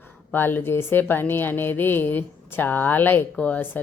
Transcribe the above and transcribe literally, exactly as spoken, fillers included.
వాళ్ళు చేసే పని అనేది చాలా ఎక్కువ అసలు.